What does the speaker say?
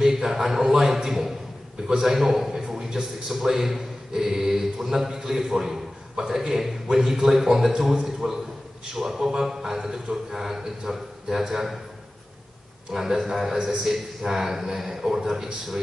Make an online demo, because I know if we just explain, it will not be clear for you. But again, when he click on the tooth, it will show a pop-up and the doctor can enter data, and as I said, can order X-ray.